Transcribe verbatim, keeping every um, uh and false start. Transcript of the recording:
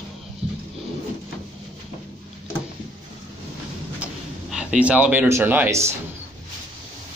These elevators are nice.